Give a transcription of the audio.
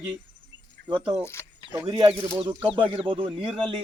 ಇವತ್ತು ತೊಗರಿ ಆಗಿರ್ಬೋದು, ಕಬ್ಬಾಗಿರ್ಬೋದು, ನೀರಿನಲ್ಲಿ.